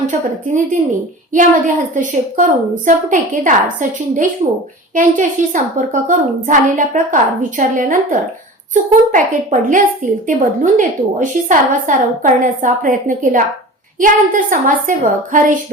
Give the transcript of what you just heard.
प्रतिनिधींनी यामध्ये हस्तक्षेप करून सब ठेकेदार सचिन देशमुख यांच्याशी संपर्क करून झालेला प्रकार विचारल्यानंतर चुकून पॅकेट पडले असतील, ते बदलून देतो अशी सारवासारव करण्याचा प्रयत्न केला. यानंतर समाजसेवक हरेश.